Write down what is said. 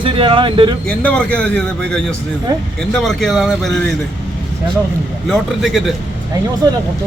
ശരിയാകണം എന്റെ ഒരു. എന്റെ വർക്ക് ഏതാ ചെയ്തത് പോയി കഴിഞ്ഞ ദിവസം ചെയ്തത്? എന്റെ വർക്ക് ഏതാണ് പേര് ചെയ്തത്? Lottery ticket. കഴിഞ്ഞ ദിവസമല്ല, കുറച്ച്.